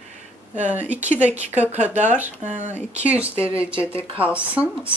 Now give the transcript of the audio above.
2 dakika kadar 200 derecede kalsın.